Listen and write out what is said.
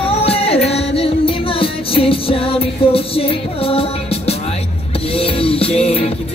오해라는 네 말 진짜 믿고 싶어. Right. Game game.